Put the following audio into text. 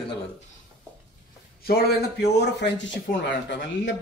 എന്നുള്ളത്. ഷോൾ വരുന്ന pure French ഷിഫോണിലാണ് കേട്ടോ. നല്ല.